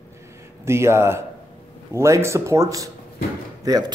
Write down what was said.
The leg supports, they have